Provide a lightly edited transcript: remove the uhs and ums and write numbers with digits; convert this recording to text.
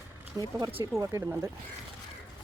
ഇനിയിപ്പോൾ കുറച്ച് പൂവൊക്കെ ഇടുന്നുണ്ട്.